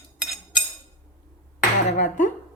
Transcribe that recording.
తర్వాత.